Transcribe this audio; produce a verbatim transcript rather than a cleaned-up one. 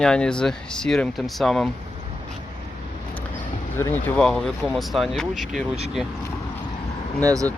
З сірим тим самим. Зверніть увагу, в якому стані ручки. Ручки не.